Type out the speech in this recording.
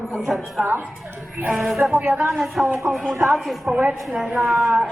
Czerwca. Zapowiadane są konsultacje społeczne na